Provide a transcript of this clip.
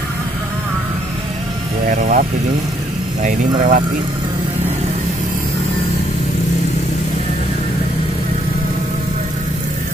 Bu Erwat ini. Nah, ini melewati.